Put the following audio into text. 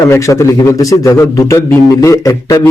আমি একসাথে লিখে ফেলতেছি। দেখো দুটো বি মিলে একটা বি।